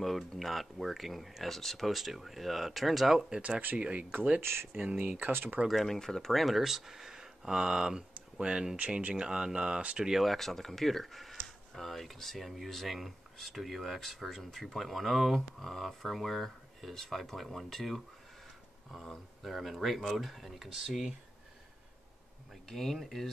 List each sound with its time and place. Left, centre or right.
0.3 s speech: centre
3.3 s speech: centre
4.4 s speech: right
4.9 s speech: right
5.7 s speech: centre
6.4 s speech: centre; by 10.0 s right
10.0 s speech: centre
10.3 s speech: centre
19.5 s speech: centre
22.7 s speech: centre